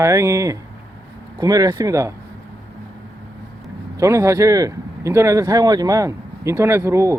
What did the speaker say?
다행히 구매를 했습니다. 저는 사실 인터넷을 사용하지만 인터넷으로